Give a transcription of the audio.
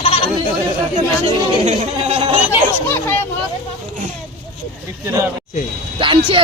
টানছে।